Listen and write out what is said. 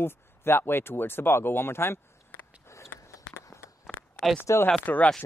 that way towards the ball. Go one more time. I still have to rush.